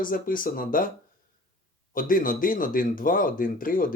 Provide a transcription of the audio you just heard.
Записано, да? 1, 1, 1, 2, 1, 3, 1.